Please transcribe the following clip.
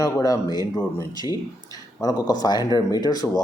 కూడా main road నుంచి మనకు ఒక 500 మీటర్స్.